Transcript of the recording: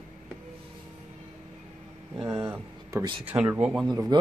Probably 600 watt one that I've got.